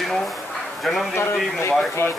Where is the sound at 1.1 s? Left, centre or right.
Left.